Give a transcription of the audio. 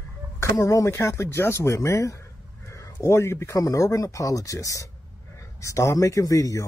Become a Roman Catholic Jesuit, man. Or you can become an urban apologist. Start making videos.